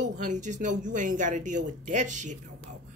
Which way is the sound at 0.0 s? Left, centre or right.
Right.